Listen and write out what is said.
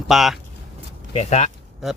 ปลา แปะซะ